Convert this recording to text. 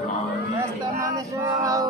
Es teh manis.